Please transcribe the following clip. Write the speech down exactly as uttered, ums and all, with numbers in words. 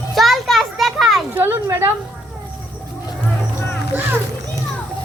চল কাজ দেখাই। চলুন ম্যাডাম।